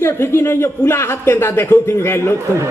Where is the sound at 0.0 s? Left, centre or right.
Left.